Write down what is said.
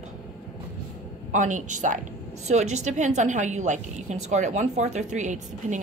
on each side. So it just depends on how you like it. You can score it at 1/4 or 3/8 depending